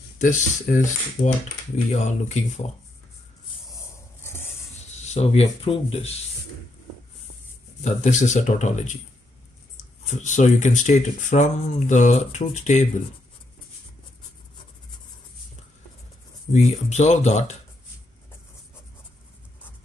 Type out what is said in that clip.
This is what we are looking for. So we have proved this, that this is a tautology. So you can state it from the truth table. We observe that